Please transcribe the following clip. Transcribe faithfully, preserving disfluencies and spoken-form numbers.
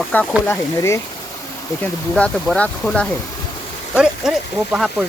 पक्का खोल आहे ना रे, त्याच्यात बुडा तर बराच खोल आहे. अरे अरे हो, पहा पड.